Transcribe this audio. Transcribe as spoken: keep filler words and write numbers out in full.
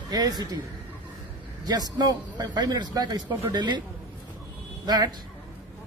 A I C T E. Just now, five, five minutes back, I spoke to Delhi that.